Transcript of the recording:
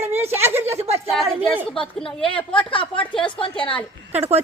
చాకరీ చేసి బతికేవాళ్ళమి. చేసుకు బతుకున్నాం. ఏ పూటకు ఆ పూట చేసుకొని తినాలి. ఇక్కడికి.